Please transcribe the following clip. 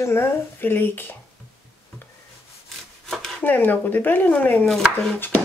На филийки. Не е много дебели, но не е много тънички.